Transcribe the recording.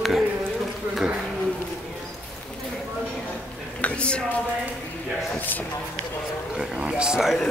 Good. Good. Good sit. Good sit. Good. I want to slide.